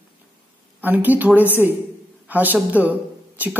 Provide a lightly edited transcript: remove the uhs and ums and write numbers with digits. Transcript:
आणखी थोडेसे हा शब्द चिका.